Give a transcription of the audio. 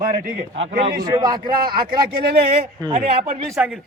बरं, ठीक आहे. त्यांनी शुभ 11 11 केलेले आहे आणि आपण 20 सांगितले.